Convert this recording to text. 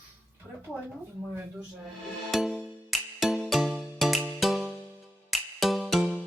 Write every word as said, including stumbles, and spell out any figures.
Прикольно. І ми дуже.